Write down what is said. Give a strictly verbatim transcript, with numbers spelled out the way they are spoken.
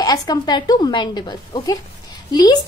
As compared to mandible. Okay. Least.